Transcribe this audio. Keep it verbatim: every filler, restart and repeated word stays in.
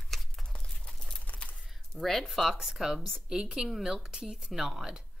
Red fox cubs' aching milk teeth gnawed.